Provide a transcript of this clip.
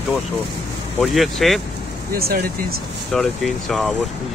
200। और ये सेब? ये 350। 350। हाँ वो।